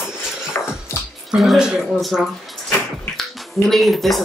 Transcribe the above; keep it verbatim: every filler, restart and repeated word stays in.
I'm gonna get also. I'm gonna use this.